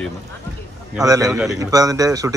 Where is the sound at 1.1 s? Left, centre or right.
Centre.